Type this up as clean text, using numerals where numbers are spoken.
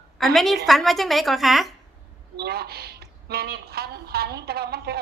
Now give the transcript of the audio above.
อันแม่นิดฝันว่าจังไดก่อนคะ เนี่ยแม่นี่ฝันแต่ว่ามันไป